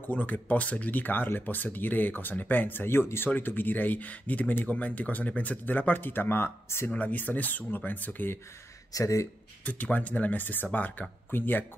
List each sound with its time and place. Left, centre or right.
0.0 s speech: left
6.9 s speech: left
8.9 s speech: left
9.7 s speech: left